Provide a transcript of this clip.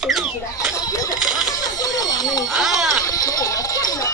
历史的开发标准。那这个网呢，你可以来换的。